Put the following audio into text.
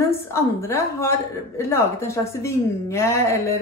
Mens andre har laget en slags vinge eller.